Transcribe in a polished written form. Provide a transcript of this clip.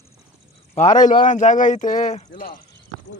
ಬಾರ, ಇಲ್ಲಿ ಹೋಗೋಣ, ಜಾಗ ಐತೆ. ಇಲ್ಲ.